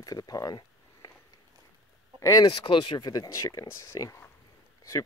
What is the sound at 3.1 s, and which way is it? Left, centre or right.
Speech, left.